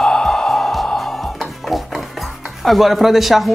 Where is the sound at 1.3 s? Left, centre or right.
Centre.